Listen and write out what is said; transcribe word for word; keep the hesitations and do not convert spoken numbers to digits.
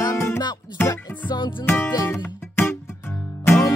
Climbing mountains, writing songs in the daily.